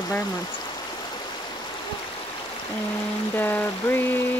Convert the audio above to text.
Vermont. And the bridge.